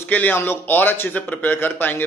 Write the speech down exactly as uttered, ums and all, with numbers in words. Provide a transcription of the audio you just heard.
उसके लिए हम लोग और अच्छे से प्रिपेयर कर पाएंगे।